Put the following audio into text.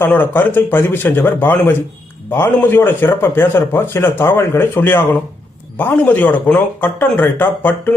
தன்னோட கருத்தை பதிவு செஞ்சவர் பானுமதி. பானுமதியோட சிறப்பை பேசுறப்ப சில தகவல்களை சொல்லியாகணும். பானுமதியோட குணம் கட் அண்ட் ரைட்டா பட்டுன்னு.